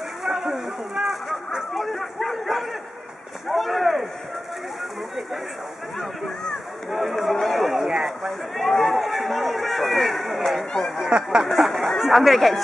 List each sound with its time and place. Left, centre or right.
0.2 s speech: centre
1.7 s speech: centre
6.9 s speech: centre
11.0 s speech: centre
11.5 s speech: centre